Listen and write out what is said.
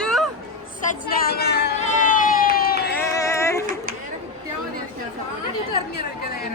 Sajna.